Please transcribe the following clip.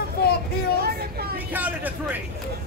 Four peels. He counted to three.